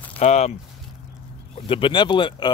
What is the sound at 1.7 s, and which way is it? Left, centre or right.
Speech, centre.